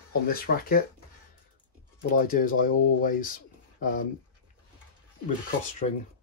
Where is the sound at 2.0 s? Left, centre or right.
Left.